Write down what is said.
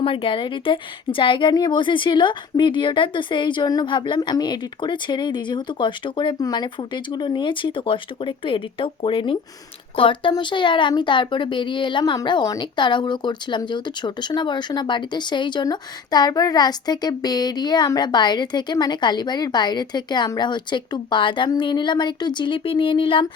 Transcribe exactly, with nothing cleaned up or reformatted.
আমার গ্যালারিতে জায়গা নিয়ে বসেছিল ভিডিওটা, তো সেই জন্য ভাবলাম আমি এডিট করে ছেড়েই দিই, যেহেতু কষ্ট করে মানে ফুটেজগুলো নিয়েছি, তো কষ্ট করে একটু এডিটটাও করে নিই। কর্তামশাই আর আমি তারপরে বেরিয়ে এলাম। আমরা অনেক তাড়াহুড়ো করছিলাম, যেহেতু ছোটো সোনা বড় সোনা বাড়িতে, সেই জন্য। তারপরে রাস থেকে বেরিয়ে আমরা বাইরে থেকে, মানে কালীবাড়ির বাইরে থেকে আমরা হচ্ছে একটু বাদাম নিয়ে নিলাম আর একটু জিলিপি নিয়ে নিলাম।